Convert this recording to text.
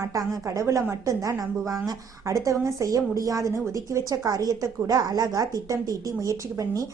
மாட்டாங்க. கடவுளை மட்டும்தான் நம்புவாங்க. அடுத்தவங்க செய்ய முடியாதுன்னு ஒதுக்கி வச்ச காரியத்தை கூட அழகா திட்டம் தீட்டி முயற்சி பண்ணி.